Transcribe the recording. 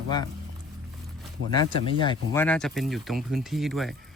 ว่า หัวน่าจะไม่ใหญ่ ผมว่าน่าจะเป็นอยู่ตรงพื้นที่ด้วย